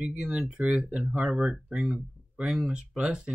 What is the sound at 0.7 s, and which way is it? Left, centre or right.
Speech, centre.